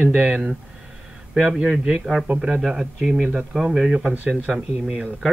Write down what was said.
And then we have here jakerponferrada@gmail.com where you can send some email.